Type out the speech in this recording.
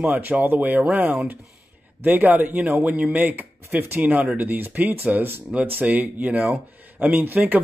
Much all the way around. They got it, you know, when you make 1,500 of these pizzas, let's say, you know, I mean, think of